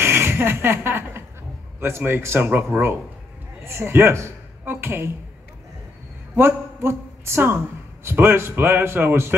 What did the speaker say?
Let's make some rock and roll. Yes. Okay. What song? Splish Splash, I was.